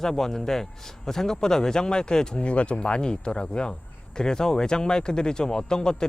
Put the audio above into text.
찾아보았는데 생각보다 외장 마이크의 종류가 좀 많이 있더라고요. 그래서 외장 마이크들이 좀 어떤 것들이